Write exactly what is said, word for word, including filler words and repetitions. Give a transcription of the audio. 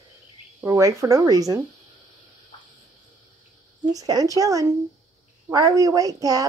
We're awake for no reason. I'm just kinda chilling. Why are we awake, Cab?